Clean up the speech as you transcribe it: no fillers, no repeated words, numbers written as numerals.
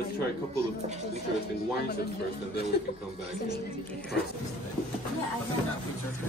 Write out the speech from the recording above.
Let's try a couple of interesting wines at first, and then we can come back and try.